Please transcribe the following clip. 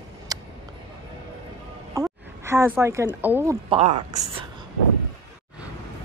Has like an old box.